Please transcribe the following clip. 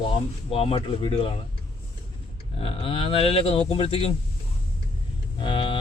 വാമായിട്ടുള്ള വീടുകളാണ്. ആ നിലയിലൊക്കെ നോക്കുമ്പോഴത്തേക്കും.